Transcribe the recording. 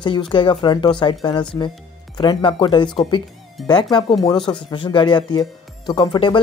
से यूज़ किया गया फ्रंट और साइड पैनल्स में। फ्रंट में आपको टेलीस्कोपिक, बैक में आपको मोनोशॉक सस्पेंशन गाड़ी आती है। तो कंफर्टेबल।